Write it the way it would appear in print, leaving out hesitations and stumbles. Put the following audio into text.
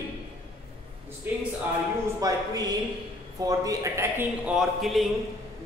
The stings are used by queen for the attacking or killing.